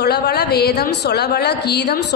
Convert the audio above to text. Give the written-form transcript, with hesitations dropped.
சொலவல வேதம் சொலவல கீதம்.